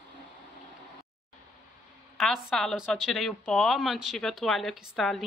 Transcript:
A sala eu só tirei o pó, mantive a toalha que está